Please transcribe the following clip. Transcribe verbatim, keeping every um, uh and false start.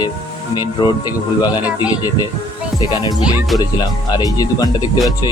Main road থেকে ফুলবাগানের দিকে যেতে, সেখানের ভিডিওই করেছিলাম। আর এই যে দোকানটা দেখতে পাচ্ছ।